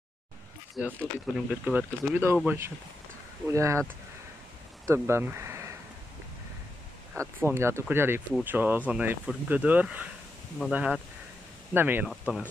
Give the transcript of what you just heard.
Sziasztok, itt vagyunk egy következő videóban, és hát ugye hát többen hát mondjátok, hogy elég furcsa az a név, hogy Gödör, na de hát nem én adtam ezt.